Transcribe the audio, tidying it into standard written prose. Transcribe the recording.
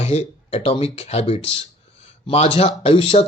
आहे atomic habits. माझ्या आयुष्यात.